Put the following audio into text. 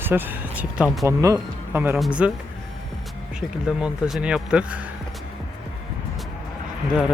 Çift tamponlu kameramızı bu şekilde montajını yaptık. Şimdi.